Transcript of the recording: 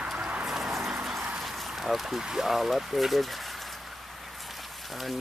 I'll keep you all updated on